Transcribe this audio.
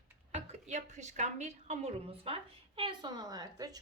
Yapışkan bir hamurumuz var. En son olarak da